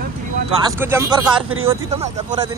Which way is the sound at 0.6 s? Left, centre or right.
Centre.